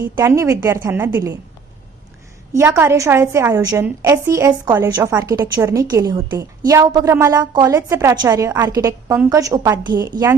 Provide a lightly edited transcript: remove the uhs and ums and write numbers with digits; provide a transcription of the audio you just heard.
त्यांनी विद्यार्थ्यांना दिले. या कार्यशाळेचे आयोजन SES college of आर्किटेक्चरने केले होते. या उपक्रमाला कॉलेजचे प्राचार्य आर्किटेक्ट पंकज उपाध्ये.